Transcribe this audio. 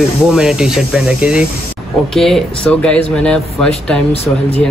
वो मैंने T shirt पहन रखी थी। Okay so guys, मैंने फर्स्ट टाइम सोहेल जी।